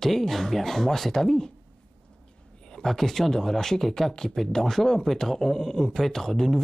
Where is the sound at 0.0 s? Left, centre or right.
Centre.